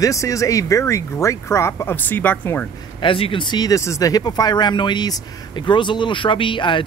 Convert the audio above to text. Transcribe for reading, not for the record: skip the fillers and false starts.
This is a very great crop of sea buckthorn. As you can see, this is the Hippophae rhamnoides. It grows a little shrubby.